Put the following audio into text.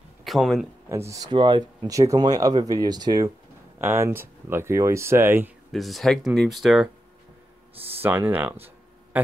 Comment and subscribe and check out my other videos too. And like I always say, this is Hector Noobster signing out.